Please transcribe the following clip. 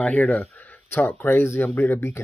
Not here to talk crazy. I'm here to be